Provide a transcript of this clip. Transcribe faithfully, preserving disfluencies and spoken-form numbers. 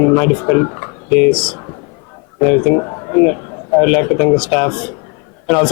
My difficult days and everything. And I would like to thank the staff and also.